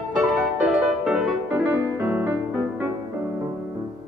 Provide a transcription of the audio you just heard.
(no speech)